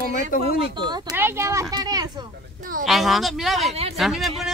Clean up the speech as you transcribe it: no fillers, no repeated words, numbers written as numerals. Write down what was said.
Momentos únicos. Ya va a estar eso. Ajá. Mira, ve, si a mí me pone.